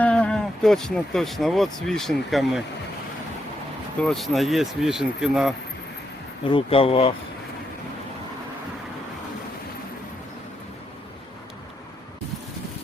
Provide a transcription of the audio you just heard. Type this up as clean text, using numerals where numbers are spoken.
Точно, точно, вот с вишенками. Точно, есть вишенки на рукавах.